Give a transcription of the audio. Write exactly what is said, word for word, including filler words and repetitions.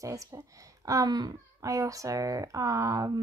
Days, but um, I also um.